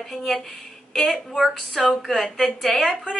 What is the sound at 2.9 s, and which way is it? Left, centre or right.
Speech, left.